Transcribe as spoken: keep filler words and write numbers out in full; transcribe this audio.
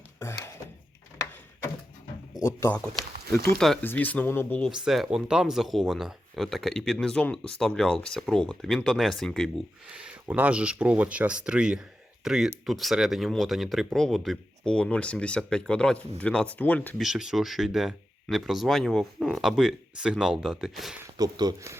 От так от. Тут, звісно, воно було все он там заховано. Отаке, і під низом вставлявся провод. Він тонесенький був. У нас же ж провод час три, три, тут всередині вмотані три проводи по нуль сімдесят п'ять квадратів, дванадцять вольт, більше всього, що йде, не прозванював, ну, аби сигнал дати. Тобто.